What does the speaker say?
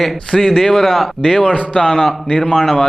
ಶ್ರೀ ದೇವರ ದೇವಸ್ಥಾನ ನಿರ್ಮಾಣವಾಗಿ.